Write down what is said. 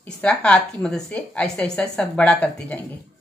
इस तरह हाथ की मदद से आहिस्ता आहिस्ता सब बड़ा करते जाएंगे।